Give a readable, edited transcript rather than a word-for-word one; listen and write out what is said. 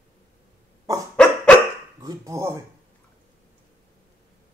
Good boy.